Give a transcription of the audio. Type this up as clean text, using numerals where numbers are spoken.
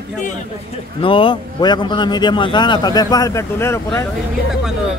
No, voy a comprar unas mis 10 manzanas, tal vez pasa el verdulero por ahí. Cuando